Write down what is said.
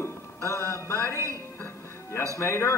Buddy? Yes, Mater?